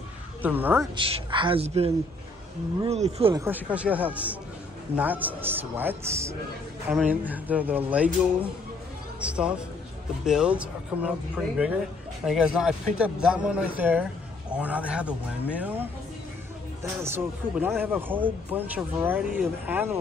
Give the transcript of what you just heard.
The merch has been really cool. And of course, you guys have Knott's sweats. I mean, the Lego stuff, the builds are coming out pretty bigger. Now, you guys know I picked up that one right there. Oh, now they have the windmill. That is so cool. But now they have a whole bunch of variety of animals.